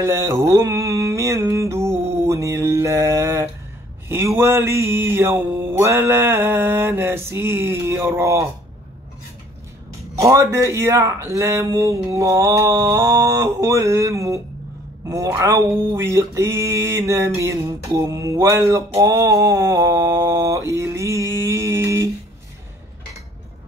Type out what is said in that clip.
لهم من دون الله وليا ولا نصيرا. قد يعلم الله المعوقين منكم والقائلين.